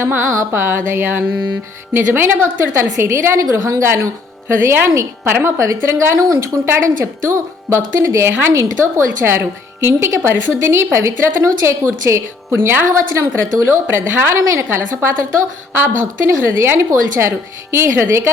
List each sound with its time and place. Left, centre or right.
0.0 s a woman's voice: right
5.5 s a woman's voice: right